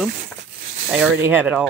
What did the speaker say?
I already have it all